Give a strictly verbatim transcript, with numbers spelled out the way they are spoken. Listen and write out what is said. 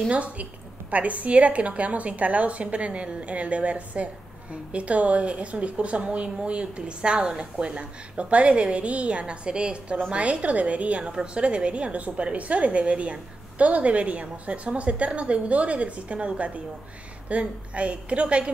Si no, pareciera que nos quedamos instalados siempre en el, en el deber ser. Esto es un discurso muy, muy utilizado en la escuela. Los padres deberían hacer esto, los maestros deberían, los profesores deberían, los supervisores deberían. Todos deberíamos, somos eternos deudores del sistema educativo. Entonces, eh, creo que hay que